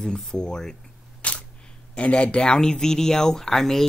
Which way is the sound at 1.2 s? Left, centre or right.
Left.